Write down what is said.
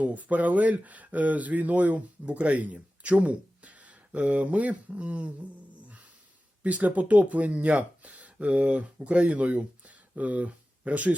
В паралель з війною в Україні. Чому? Ми після потоплення Україною рашистської